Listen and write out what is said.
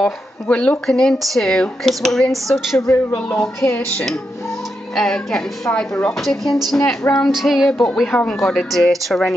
We're looking into, because we're in such a rural location, getting fibre optic internet round here, but we haven't got a date or